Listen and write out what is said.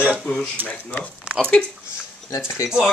Schmeckt, ne? Auf geht's. Letzter Keks.